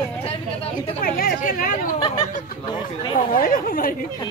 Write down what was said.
Esto para allá, de aquel lado.